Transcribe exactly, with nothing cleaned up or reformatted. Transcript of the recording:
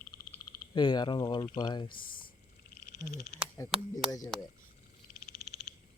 এই আরো অল্প হয়। এখন দিবা যাবে।